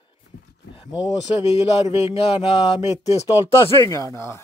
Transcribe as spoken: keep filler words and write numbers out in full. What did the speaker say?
Måse vilar vingarna mitt i stolta svingarna.